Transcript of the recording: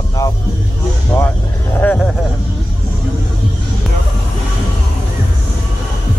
No. Right.